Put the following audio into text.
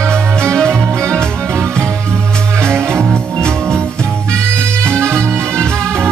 (no speech)